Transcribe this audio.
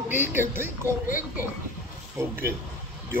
Aquí que esté incorrecto. Porque yo